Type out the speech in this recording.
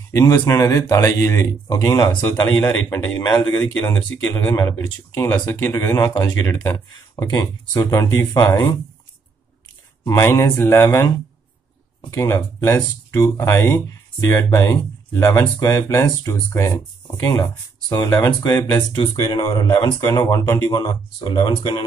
Inverse என்னது? தலைகீழ். ஓகேங்களா? ஸோ தலைகீழாக ரைட் பண்ணிட்டேன். இது மேலே இருக்கிறது கீழே வந்துருச்சு, கீழே இருக்கிறது மேலே போயிடுச்சு. ஓகேங்களா? ஸோ கீழே இருக்கிறது நான் கான்ஜுகேட் எடுத்தேன். Okay, so 25 minus 11, ஓகேங்களா, plus 2i divide by 11 square plus 2 square. ஓகேங்களா? So 11 square plus 2 square என்ன வரும்? 11 ஸ்கொயர்னா 121. So 11 square.